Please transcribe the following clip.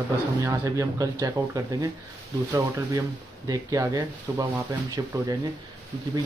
बस हम यहाँ से भी हम कल चेकआउट कर देंगे। दूसरा होटल भी हम देख के आ गए, सुबह वहाँ पे हम शिफ्ट हो जाएंगे, क्योंकि भाई।